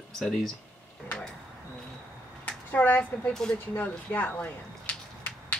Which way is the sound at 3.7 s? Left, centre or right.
Left.